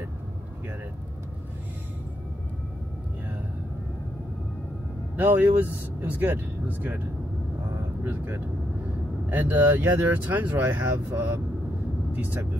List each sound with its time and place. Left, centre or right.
5.1 s speech: right
8.0 s speech: right